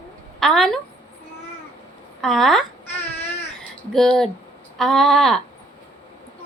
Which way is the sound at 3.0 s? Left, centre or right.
Left.